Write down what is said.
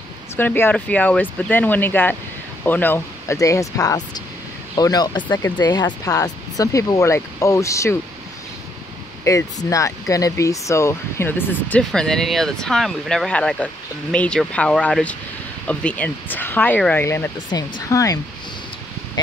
It's going to be out a few hours. But then when it got, oh no, a day has passed. Oh no, a second day has passed. Some people were like, oh shoot, it's not gonna be so, you know, this is different than any other time. We've never had like a major power outage of the entire island at the same time.